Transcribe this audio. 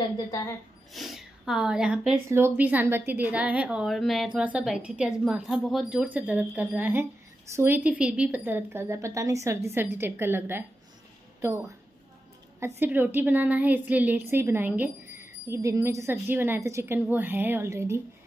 रख देता है। और यहाँ पे लोग भी सांबत्ती दे रहा है। और मैं थोड़ा सा बैठी थी, आज माथा बहुत ज़ोर से दर्द कर रहा है, सोई थी फिर भी दर्द कर रहा है, पता नहीं सर्दी सर्दी टाइप का लग रहा है। तो आज सिर्फ रोटी बनाना है इसलिए लेट से ही बनाएंगे, क्योंकि दिन में जो सब्जी बनाए थे चिकन वो है ऑलरेडी।